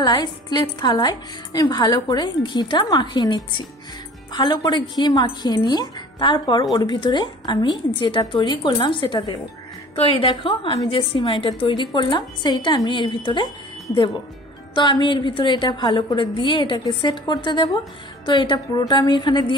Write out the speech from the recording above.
স্টিলের থালায় আমি ভালো করে ঘিটা মাখিয়ে নিচ্ছি। ভালো করে ঘি মাখিয়ে নিয়ে তারপর ওর ভিতরে আমি যেটা তৈরি করলাম সেটা দেব। তো এই দেখো, আমি যে সিমাইটা তৈরি করলাম সেইটা আমি এর ভিতরে দেব। তো আমি এর ভিতরে এটা ভালো করে দিয়ে এটাকে সেট করতে দেব। তো এটা পুরোটা আমি এখানে দিয়ে